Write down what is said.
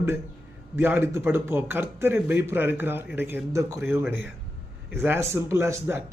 தியானித்து படுப்போம். கர்த்தர் என் மேய்ப்பராக இருக்கிறார், எனக்கு எந்த குறையும் கிடையாது. It's as simple as that.